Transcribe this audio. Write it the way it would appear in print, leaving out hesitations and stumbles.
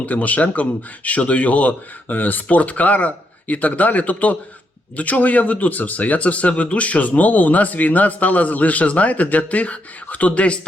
Тимошенком щодо його спорткара і так далі. Тобто, до чого я веду це все? Я це все веду, що знову у нас війна стала лише, знаєте, для тих, хто десь.